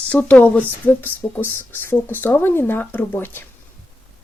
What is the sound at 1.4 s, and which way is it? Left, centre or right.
Speech, left.